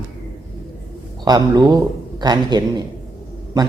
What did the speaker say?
ความรู้การเห็นเนี่ย มัน